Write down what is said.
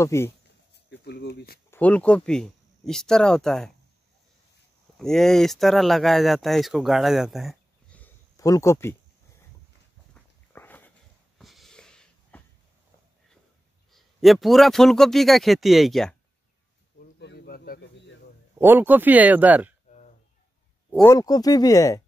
गोभी, फूल गोभी इस तरह होता है, ये इस तरह लगाया जाता है, इसको गाड़ा जाता है। फूल गोभी। ये पूरा फूल गोभी का खेती है क्या? ओल गोभी है उधर, ओल गोभी भी है।